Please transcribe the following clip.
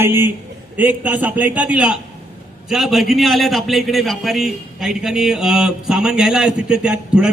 राहिली, एक तास आपल्या इथं दिला. ज्या भगिनी आल्यात आपल्या इकडे, व्यापारी काही ठिकाणी सामान घ्यायला तिथे त्या थोड्या.